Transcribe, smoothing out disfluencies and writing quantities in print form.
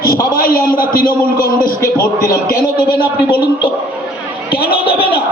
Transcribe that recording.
সবাই আমরা তৃণমূল কংগ্রেসকে ভোট দিলাম, কেন দেবেন আপনি বলুন তো? কেন দেবে না?